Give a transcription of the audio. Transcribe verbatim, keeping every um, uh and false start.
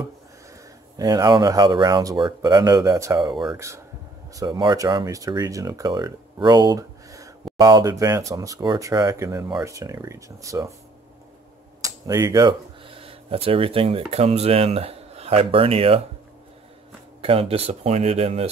And I don't know how the rounds work, but I know that's how it works. So march armies to region of colored rolled, wild advance on the score track, and then march to any region. So there you go. That's everything that comes in Hibernia. Kind of disappointed in this.